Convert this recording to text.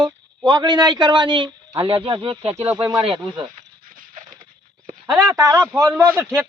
ઓગળી નાઈ કરવાની. હા, લેજો, હજુ એક ખેંચી લો, પછી મારે હેડવું છે. અરે, તારા ફોનમાં તો.